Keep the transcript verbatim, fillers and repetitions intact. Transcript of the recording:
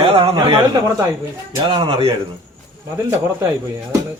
ഏതാണെന്ന് ഞാൻ മതിലിന്റെ പുറത്തായി പോയി. ഏതാണെന്ന് അറിയായിരുന്നു. മതിലിന്റെ പുറത്തായി പോയി, അതാണ്.